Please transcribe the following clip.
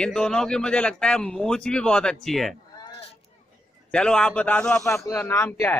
इन दोनों की मुझे लगता है मूछ भी बहुत अच्छी है। चलो आप बता दो, आपका नाम क्या है?